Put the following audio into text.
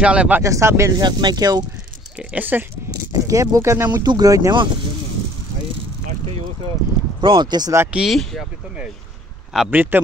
Já levar, já sabendo já como é que é o... Essa aqui é boa, que não é muito grande, né, mano? Aí, mas tem outra. Pronto, essa daqui. Que é a brita média. A brita.